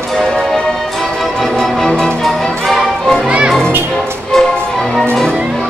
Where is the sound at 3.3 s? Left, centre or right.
Right.